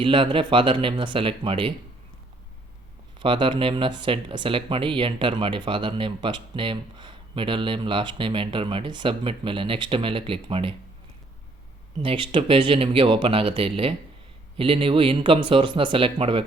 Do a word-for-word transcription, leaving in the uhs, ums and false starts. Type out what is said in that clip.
ಇಲ್ಲ ಅಂದರೆ father ನೇಮ್ನ select ಮಾಡಿ. ಫಾದರ್ ನೇಮ್ನ ಸೆಟ್ ಸೆಲೆಕ್ಟ್ ಮಾಡಿ, ಎಂಟರ್ ಮಾಡಿ. Father name, first name, middle name, last name enter ಮಾಡಿ. ಸಬ್ಮಿಟ್ ಮೇಲೆ, ನೆಕ್ಸ್ಟ್ ಮೇಲೆ ಕ್ಲಿಕ್ ಮಾಡಿ. ನೆಕ್ಸ್ಟ್ ಪೇಜು ನಿಮಗೆ ಓಪನ್ ಆಗುತ್ತೆ. ಇಲ್ಲಿ ಇಲ್ಲಿ ನೀವು ಇನ್ಕಮ್ ಸೋರ್ಸ್ನ ಸೆಲೆಕ್ಟ್ ಮಾಡಬೇಕು.